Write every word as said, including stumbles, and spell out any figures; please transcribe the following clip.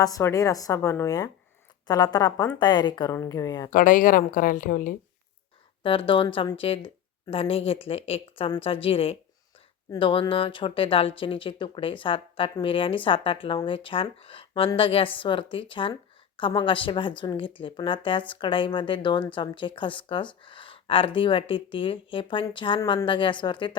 मासवडी रस्सा बनवूया. चला तर आपण तयारी करून घेऊया. कढई गरम करायला ठेवली. तर दोन चमचे धने घेतले, एक चमचा जिरे, दोन छोटे दालचिनीचे तुकडे, सात आठ मिरे आणि सात आठ लवंग हे छान मंद गॅसवरती छान खमंग असे भाजून घेतले. पुन्हा त्याच कढईमध्ये दोन चमचे खसखस, अर्धी वाटी तीळ हे पण छान मंद गॅसवरती.